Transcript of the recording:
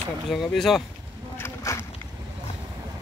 Nggak bisa, nggak bisa.